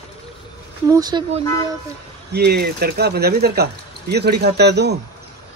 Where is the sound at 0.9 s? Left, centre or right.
Centre.